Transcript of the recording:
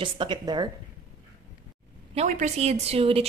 Just stuck it there. Now we proceed to the